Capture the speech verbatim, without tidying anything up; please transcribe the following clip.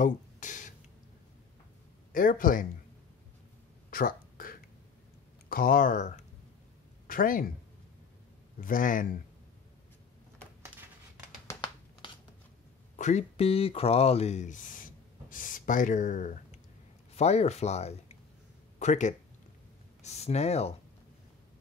Boat, airplane, truck, car, train, van. Creepy crawlies, spider, firefly, cricket, snail.